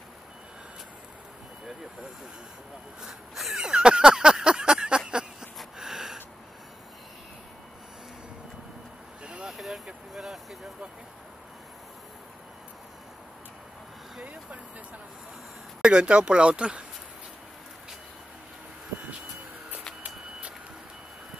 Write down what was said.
¿Usted no va a creer que es primera vez que yo vengo aquí? Yo he ido por el de San Antonio. Yo he entrado por la otra.